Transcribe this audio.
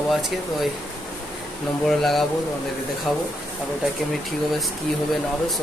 আজকে। তো ওই নম্বরে লাগাবো, তোমাদেরকে দেখাবো আর ওটা কেমনি ঠিক হবে, কী হবে না হবে।